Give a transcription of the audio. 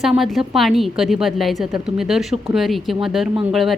मधलं पाणी कधी बदलायचं तर तुम्ही दर शुक्रवारी किंवा दर मंगळवारी.